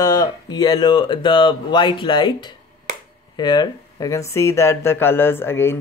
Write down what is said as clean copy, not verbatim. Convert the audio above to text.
The white light here, you can see that the colors again